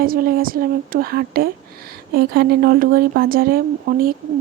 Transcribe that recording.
চলে গেছিলাম একটু হাটে। এখানে নলডুগারি বাজারে অনেক।